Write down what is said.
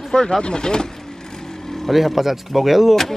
Forjado o motor. Olha aí, rapaziada, que bagulho é louco, hein?